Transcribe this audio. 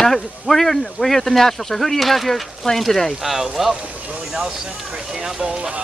Now, we're here at the Nashville, so who do you have here playing today? Well, Willie Nelson, Craig Campbell,